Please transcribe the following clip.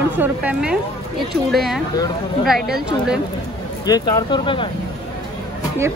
150 रुपये में ये चूड़े हैं, ब्राइडल चूड़े। ये 400 रुपये का है। ये।